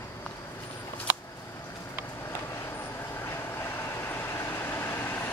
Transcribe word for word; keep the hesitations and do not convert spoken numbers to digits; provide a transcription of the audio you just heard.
(no speech)